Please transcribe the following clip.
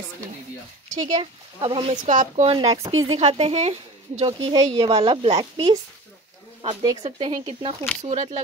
ठीक है, अब हम इसको आपको नेक्स्ट पीस दिखाते हैं जो कि है ये वाला ब्लैक पीस। आप देख सकते हैं कितना खूबसूरत लग।